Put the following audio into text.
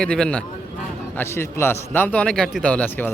দিবেন না? 80 প্লাস। দাম তো অনেক ঘাটতি তাহলে আজকে বাজার।